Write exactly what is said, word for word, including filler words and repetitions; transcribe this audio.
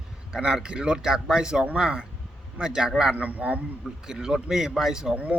ขนาดขึ้นรถจากบ่ายสองมา มาจากร้านน้ำหอมขึ้นรถเมล์บ่ายสองโมง